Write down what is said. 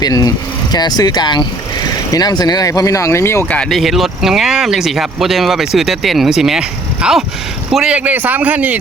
เป็นแค่สื่อกลาง ที่นำเสนอให้พ่อพี่น้องได้มีโอกาสได้เห็นรถงามๆจังสิครับบ่ได้ว่าไปซื้อแต่เต้นจังสิแหม่เอาผู้ใดอยากได้สามคันนี้